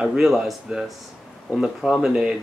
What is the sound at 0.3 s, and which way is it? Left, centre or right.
Speech, centre.